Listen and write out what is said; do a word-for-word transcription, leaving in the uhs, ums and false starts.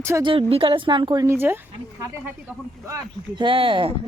যে বিকালে স্নান করিনি যে। আমি ছাদে হাঁটি তখন পুরো ভিজে। হ্যাঁ।